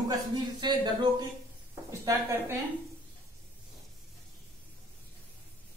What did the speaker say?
कश्मीर से दर्रों की स्टार्ट करते हैं।